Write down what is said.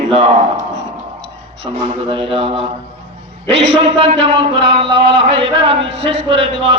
সম্মানিত ভাইরা আমার, এই সন্তান কেমন করে আল্লাহ হয়, এবার আমি শেষ করে দেব।